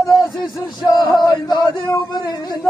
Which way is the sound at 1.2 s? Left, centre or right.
Left.